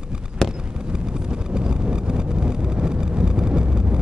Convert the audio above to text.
(no speech)